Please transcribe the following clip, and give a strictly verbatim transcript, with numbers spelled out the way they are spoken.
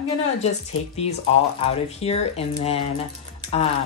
I'm gonna just take these all out of here and then um,